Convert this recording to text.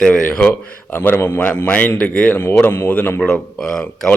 தேவையோ, அது மாதிரி நம்ம மைண்டுக்கு நம்ம ஓடும் போது நம்மளோட கவலை.